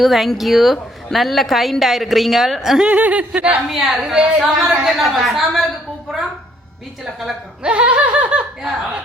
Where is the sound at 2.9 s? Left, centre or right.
Centre.